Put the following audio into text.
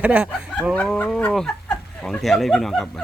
เด้อโอ้ ของแท้เลยพี่น้องครับ